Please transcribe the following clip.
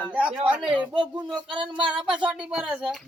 પણ એ બહુ ગુનો કરે ને મારા પાસે સોટી પડે છે.